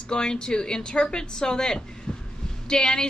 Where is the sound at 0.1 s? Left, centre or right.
Centre.